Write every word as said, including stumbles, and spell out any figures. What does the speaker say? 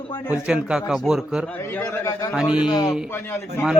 फुलचंद काका बोरकर आणि मान.